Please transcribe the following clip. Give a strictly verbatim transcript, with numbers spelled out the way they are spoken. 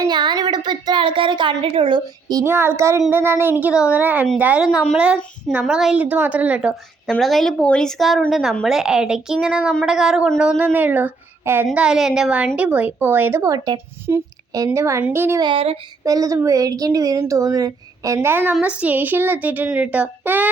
ഞാനിവിടെ ഇപ്പോൾ ഇത്ര ആൾക്കാരെ കണ്ടിട്ടുള്ളൂ. ഇനിയും ആൾക്കാരുണ്ടെന്നാണ് എനിക്ക് തോന്നുന്നത്. എന്തായാലും നമ്മൾ നമ്മളെ കയ്യിൽ ഇത് മാത്രമല്ല കേട്ടോ, നമ്മളെ കയ്യിൽ പോലീസ് കാറുണ്ട്. നമ്മൾ ഇടയ്ക്ക് ഇങ്ങനെ നമ്മുടെ കാറ് കൊണ്ടുപോകുന്നതേ ഉള്ളൂ. എന്തായാലും എന്റെ വണ്ടി പോയി, പോയത് പോട്ടെ. എന്റെ വണ്ടി ഇനി വേറെ വല്ലതും മേടിക്കേണ്ടി വരും തോന്നുന്നു. എന്തായാലും നമ്മൾ സ്റ്റേഷനിൽ എത്തിയിട്ടുണ്ട് കേട്ടോ.